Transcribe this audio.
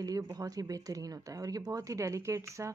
लिए बहुत ही बेहतरीन होता है और ये बहुत ही डेलिकेट सा।